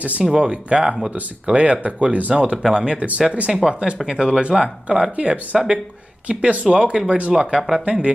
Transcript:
Se envolve carro, motocicleta, colisão, atropelamento, etc. Isso é importante para quem está do lado de lá? Claro que é. Precisa saber que pessoal que ele vai deslocar para atender.